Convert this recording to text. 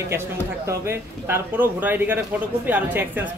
Cash memo থাকতে হবে, তারপরেও ভোটার আইডি কার্ডের ফটোকপি আর হচ্ছে এক্সচেঞ্জ।